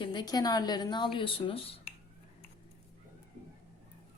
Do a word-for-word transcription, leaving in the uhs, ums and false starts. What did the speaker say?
Kenarlarını alıyorsunuz.